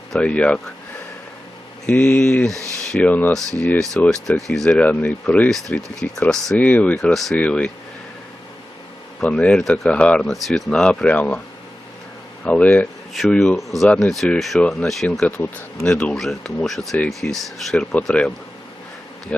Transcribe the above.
Та як. І ще у нас є ось такий зарядний пристрій, такий красивий, красивий. Панель така гарна, цвітна прямо. Але чую задницею, що начинка тут не дуже, тому що це якийсь ширпотреб. Я